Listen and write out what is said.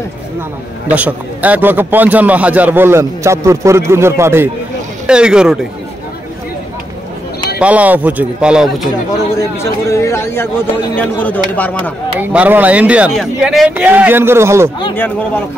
দর্শক 1,55,000 বললেন চাঁদপুর ফরিদগঞ্জের পাঠি এই গরুটি। পালা উপযোগী, পালা উপযোগী। বারবানা ইন্ডিয়ান, ইন্ডিয়ান গরু ভালো। ইন্ডিয়ান গরু ভালো।